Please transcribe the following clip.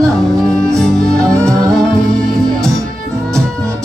Loneliness all around.